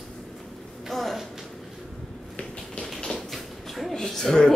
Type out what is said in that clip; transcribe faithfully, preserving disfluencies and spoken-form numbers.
А. Что это?